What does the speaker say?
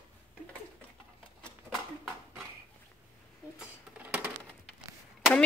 Tell me.